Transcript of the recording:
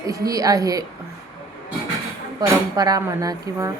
ही आहे परंपरा म्हणा किंवा.